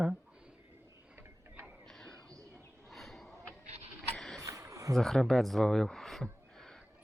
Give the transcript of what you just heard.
За хребет зловив.